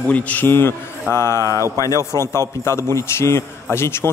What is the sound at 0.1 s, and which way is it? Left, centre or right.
A man's voice, left.